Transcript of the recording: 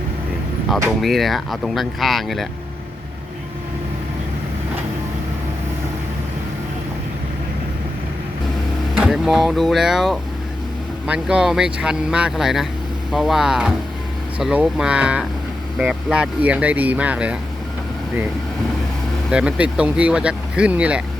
นี่เอาตรงนี้เลยฮะ เอาตรงด้านข้างนี่แหละ แต่มองดูแล้ว มันก็ไม่ชันมากเท่าไหร่นะ เพราะว่า slope มาแบบลาดเอียงได้ดีมากเลยฮะ นี่ แต่มันติดตรงที่ว่าจะขึ้นนี่แหละ